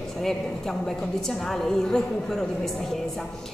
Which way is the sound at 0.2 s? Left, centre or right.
Centre.